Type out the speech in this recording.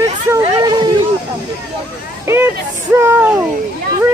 It's so pretty. It's so pretty.